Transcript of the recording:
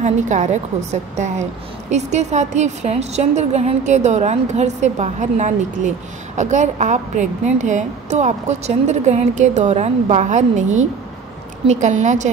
हानिकारक हो सकता है। इसके साथ ही फ्रेंड्स, चंद्र ग्रहण के दौरान घर से बाहर ना निकलें। अगर आप प्रेग्नेंट हैं तो आपको चंद्र ग्रहण के दौरान बाहर नहीं निकलना चाहिए।